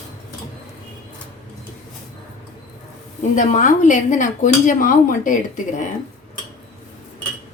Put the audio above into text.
இந்த மாவுலேருந்து நான் கொஞ்சம் மாவு மட்டும் எடுத்துக்கிறேன்.